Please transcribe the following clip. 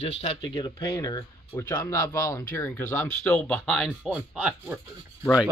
Just have to get a painter, which I'm not volunteering because I'm still behind on my work. Right.